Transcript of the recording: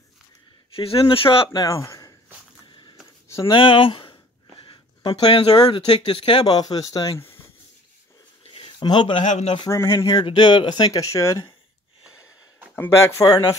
She's in the shop now. So now, my plans are to take this cab off of this thing. I'm hoping I have enough room in here to do it. I think I should. I'm back far enough.